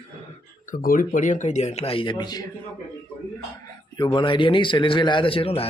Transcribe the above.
તો ગોળી પડી એમ કહી દે એટલે આવી જાય બીજી. એવું મને આઈડિયા નહીં. શૈલેષભાઈ લાવ્યા હતા છે, લાયા.